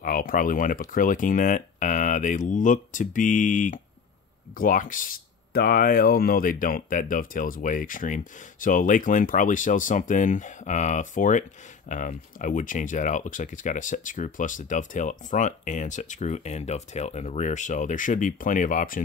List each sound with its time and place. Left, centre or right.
0.0 s speech: left